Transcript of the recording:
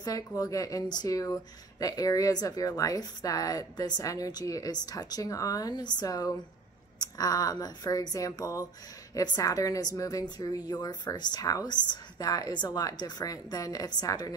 We'll get into the areas of your life that this energy is touching on. So, for example, if Saturn is moving through your first house, that is a lot different than if Saturn